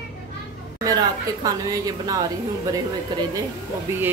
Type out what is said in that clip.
मैं रात के खाने में ये बना रही हूँ भरे हुए करेले, वो भी ये।